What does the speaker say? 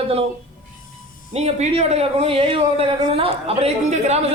நீங்கள் பிடிஓட்ட கேட்கணும், ஏஇஓட்ட கேட்கணும்னா அப்புறம் இங்கே கிராம.